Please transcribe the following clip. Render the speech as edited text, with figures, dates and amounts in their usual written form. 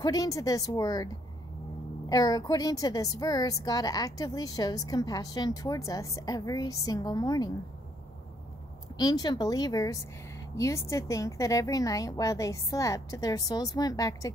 According to this word, or according to this verse, God actively shows compassion towards us every single morning. Ancient believers used to think that every night while they slept, their souls went back to